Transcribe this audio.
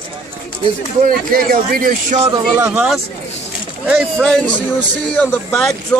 He's going to take a video shot of all of us. Hey friends, you see on the backdrop.